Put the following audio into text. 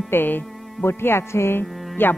地，无拆青，也。